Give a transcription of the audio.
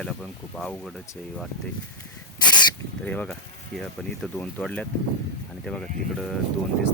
पण खूप अवघडच आहे वाटते. तर हे बघा, हे आपण इथं दोन तोडल्यात आणि ते बघा तिकडं दोन दिसत.